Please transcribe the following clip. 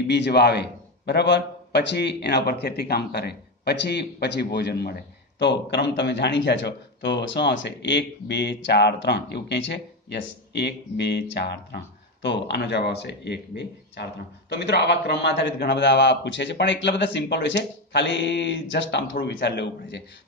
બીજ વાવે, બરાબર? પછી એના પર ખેતી કામ કરે, પછી ભોજન મળે. તો ક્રમ તમે જાણી ગયા છો. તો શું આવશે? 1 2 4 3 એવું ક્યાંય છે? યસ, 1 2 4 3. તો આનો જવાબ આવશે 1 2 4 3. તો મિત્રો, આવા ક્રમ આધારિત ઘણા બધા આવા પૂછે છે, પણ એટલા બધા સિમ્પલ હોય છે, ખાલી જસ્ટ આમ થોડું વિચાર લેવું પડે છે.